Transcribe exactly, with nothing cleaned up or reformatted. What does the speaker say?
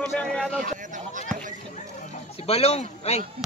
Si Balong. Ay.